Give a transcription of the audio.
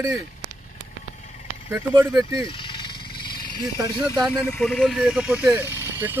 పెట్టుబడి పెట్టి ఈ తడిసిన ధాన్యాన్ని కొనుగోలు చేయకపోతే.